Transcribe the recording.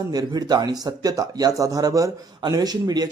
निर्भीडता आणि सत्यता याच आधारावर अन्वेषण मीडिया.